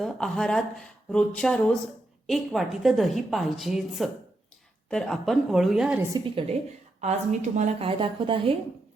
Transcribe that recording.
आहारात रोजच्या रोज एक वाटी तर दही पाहिजेच. तर आपण वळूया रेसिपीकडे. आज मी तुम्हाला काय दाखवत आहे?